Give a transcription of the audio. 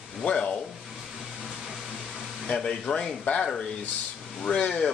well, and they drain batteries really,